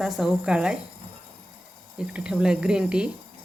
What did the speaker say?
असा उकाळलाय. इकडे ठेवला आहे ग्रीन टी.